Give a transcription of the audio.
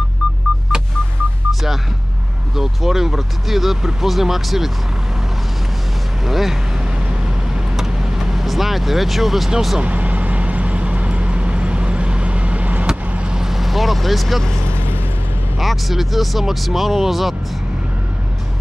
Сега да отворим вратите и да припуснем акселите. Нали? Знаете, вече обяснил съм. Хората искат акселите да са максимално назад.